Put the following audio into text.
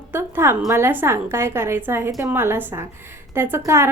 फक्त थांब, मला सांग काय करायचं आहे ते मला सांग. त्याचं कारण.